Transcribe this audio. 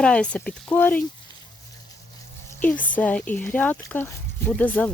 Стараюся під корінь, і все, і грядка буде.